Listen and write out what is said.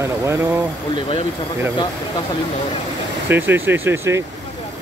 Bueno, bueno. Ole, vaya bicharraco Mira, mira. Está saliendo ahora. Sí.